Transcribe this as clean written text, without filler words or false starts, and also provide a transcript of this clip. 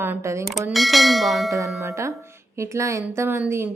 బాగుంటుంది, ఇంకొంచెం బాగుంటుంది అనమాట. ఇట్లా ఎంతమంది.